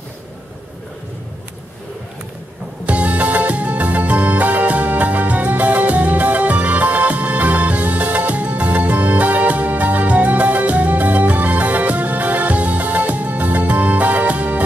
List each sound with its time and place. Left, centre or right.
2.9 s music: right